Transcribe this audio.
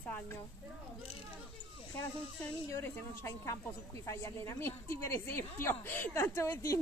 Bersaglio. Che è la soluzione migliore se non c'hai in campo su cui fai gli allenamenti, per esempio. Tanto per dire.